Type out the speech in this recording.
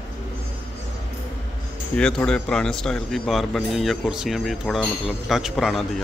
ये थोड़े पुराने स्टाइल की बार बनी हुई है, कुर्सियाँ भी थोड़ा मतलब टच पुराना दिया।